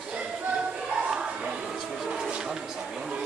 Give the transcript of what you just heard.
Están usted, el esfuerzo que están dando, sabiendo.